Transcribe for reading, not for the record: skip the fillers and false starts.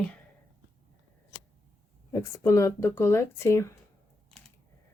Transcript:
Експонат до колекції.